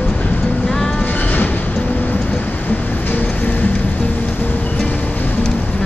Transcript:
Na.